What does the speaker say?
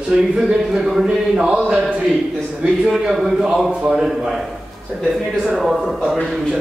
So if you get recommended in all that three, Yes, sir. Which one you are going to opt for and why? Sir, definitely, sir, opt for permanent remission.